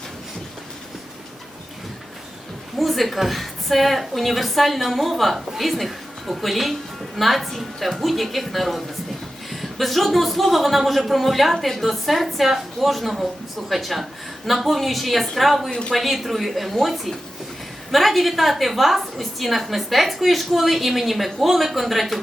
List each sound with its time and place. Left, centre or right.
2.7 s a woman's voice: centre